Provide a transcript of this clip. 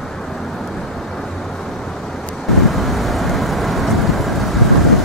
(no speech)